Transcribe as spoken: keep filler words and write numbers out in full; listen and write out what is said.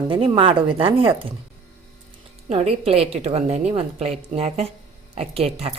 ಮಾಡೋ ವಿಧಾನ ಹೇಳ್ತೇನೆ ನೋಡಿ. ಪ್ಲೇಟ್ ಇಟ್ಕೊಂಡೇನಿ. ಒಂದು ಪ್ಲೇಟ್ನ್ಯಾಗ ಅಕ್ಕಿ ಹಿಟ್ಟು ಹಾಕ.